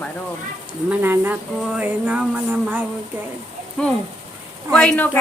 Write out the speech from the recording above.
મને ના કોઈ ન મને મારું કે. હું કોઈ નો.